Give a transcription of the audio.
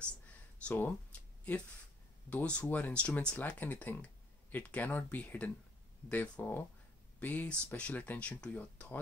So, if those who are instruments lack anything, it cannot be hidden. Therefore, pay special attention to your thoughts.